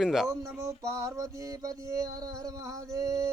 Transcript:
ఓం నమో Parvatipati హర హర Mahadev.